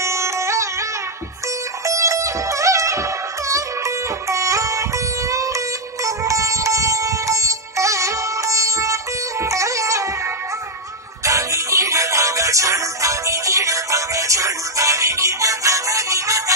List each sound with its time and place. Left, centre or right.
0.0 s music: right
1.9 s music: right